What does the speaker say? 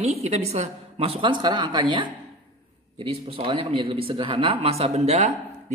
Ini kita bisa masukkan sekarang angkanya. Jadi persoalannya akan menjadi lebih sederhana. Massa benda.